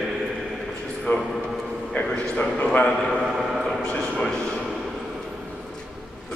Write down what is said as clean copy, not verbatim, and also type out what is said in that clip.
To wszystko jakoś kształtowane, tą przyszłość.